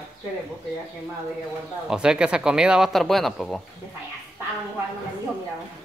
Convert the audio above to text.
Porque ya quemado y ya guardado. O sea que esa comida va a estar buena, pues vos. Pues allá está, don Juan no me dijo, mira vos.